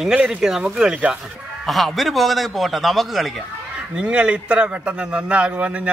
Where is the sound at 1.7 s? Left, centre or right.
Centre.